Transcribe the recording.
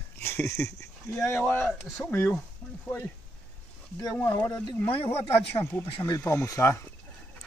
E aí ela sumiu. Aí foi, deu uma hora, eu digo, mãe, eu vou atrás de shampoo para chamar ele para almoçar.